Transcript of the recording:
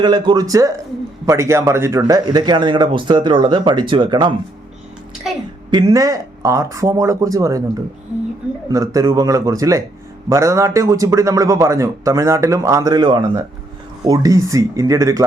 കുറിച്ച് പഠിക്കാൻ പറഞ്ഞിട്ടുണ്ട്. ഇതൊക്കെയാണ് നിങ്ങളുടെ പുസ്തകത്തിലുള്ളത്, പഠിച്ചു വെക്കണം. പിന്നെ ആർട്ട് ഫോമുകളെ കുറിച്ച് പറയുന്നുണ്ട്, നൃത്തരൂപങ്ങളെ കുറിച്ച് അല്ലേ? ഭരതനാട്യം, കുച്ചിപ്പുടി നമ്മളിപ്പോൾ പറഞ്ഞു, തമിഴ്നാട്ടിലും ആന്ധ്രയിലും ആണെന്ന്. ഒഡീസി ഇന്ത്യയുടെ ഒരു